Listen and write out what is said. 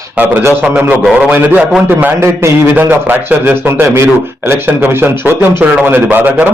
ప్రజాస్వామ్యంలో గౌరవమైనది. అటువంటి మ్యాండేట్ ని ఈ విధంగా ఫ్రాక్చర్ చేస్తుంటే మీరు ఎలక్షన్ కమిషన్ చోద్యం చూడడం అనేది బాధాకరం.